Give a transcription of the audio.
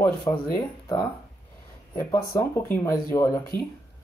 Pode fazer, tá? É passar um pouquinho mais de óleo aqui.